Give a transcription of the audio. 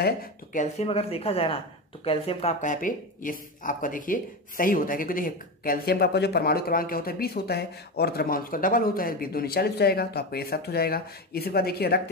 है तो कैल्शियम अगर देखा जाए ना तो कैल्शियम का आपका यहाँ पे ये आपका देखिए सही होता है, क्योंकि देखिए कैल्शियम का आपका जो परमाणु क्रमांक क्या होता है 20 होता है और द्रव्यमान उसका डबल होता है, 20 दूनी 40 हो जाएगा, तो आपको ये सत्य हो जाएगा। इसी प्रकार देखिए रक्त।